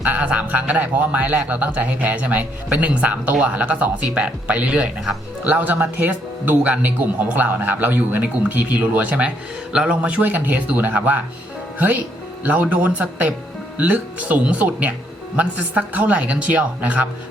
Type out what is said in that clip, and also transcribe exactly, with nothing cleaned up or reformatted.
อ่าสามครั้งก็ได้เพราะว่าไม้แรกเราตั้งใจให้แพ้ใช่ไหมเป็น หนึ่ง สาม ตัวแล้วก็ สอง สี่ แปด ไปเรื่อยๆนะครับเราจะมา test ดูกันในกลุ่มของพวกเรานะครับ เราอยู่กันในกลุ่ม TP รัวๆใช่ไหมเราลองมาช่วยกัน test ดูนะครับว่า เฮ้ย เราโดน step ลึกสูงสุดเนี่ย มันจะสักเท่าไหร่กันเชียวนะครับ